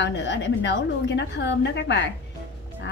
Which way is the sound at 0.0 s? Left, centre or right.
Left.